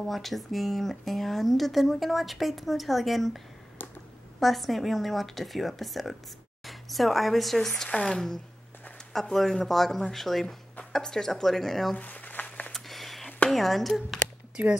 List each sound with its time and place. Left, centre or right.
0.0 s speech: centre
12.0 s crumpling: left
12.7 s a sound: centre
13.5 s speech: centre
14.6 s speech: right